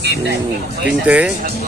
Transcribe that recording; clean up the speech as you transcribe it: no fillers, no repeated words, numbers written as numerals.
Kinh tế.